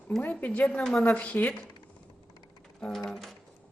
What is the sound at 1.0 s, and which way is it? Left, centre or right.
Speech, left.